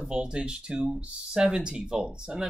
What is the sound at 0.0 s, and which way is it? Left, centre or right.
Speech, right.